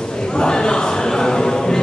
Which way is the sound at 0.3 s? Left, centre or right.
Centre.